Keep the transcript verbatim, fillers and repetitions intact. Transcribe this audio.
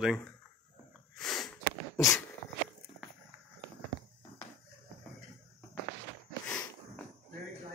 Building.